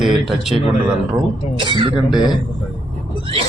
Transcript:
Touch చేయకుండా వెళ్ళరు. ఎందుకంటే.